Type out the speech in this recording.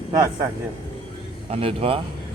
Так, так, є. А не два?